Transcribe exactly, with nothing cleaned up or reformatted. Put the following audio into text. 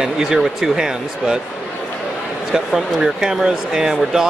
And easier with two hands, but it's got front and rear cameras, and we're docked.